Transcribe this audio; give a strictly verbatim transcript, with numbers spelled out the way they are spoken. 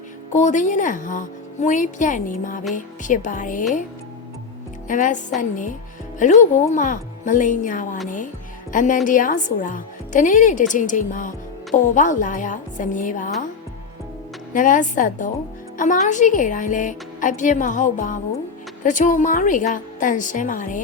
ကိုသင်းရနံ့ဟာမွှေးပျံ့နေမှာပဲဖြစ်ပါတယ်။နံပါတ်ဆယ့်နှစ်ဘယ်သူ့ကိုမှမလိမ်ညာပါနဲ့။အမှန်တရားဆိုတာတနေ့နေ့တစ်ချိန်ချိန်မှာပေါ်ပေါက်လာရစမြဲပါ။နံပါတ်ဆယ့်သုံးအမှားရှိခဲ့တိုင်းလဲအပြစ်မဟုတ်ပါဘူး။တချို့အမှားတွေကသန့်ရှင်းပါတယ်။